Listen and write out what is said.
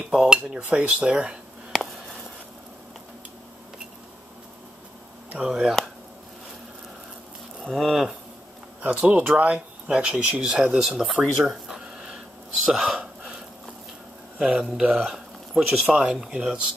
Meatballs in your face there. Oh yeah. It's a little dry. Actually, she's had this in the freezer, so, and which is fine. You know, it's